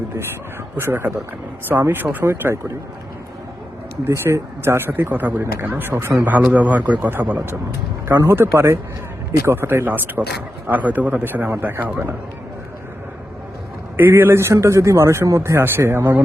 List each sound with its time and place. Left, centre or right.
0.8 s speech: right
4.1 s speech: right
13.9 s speech: right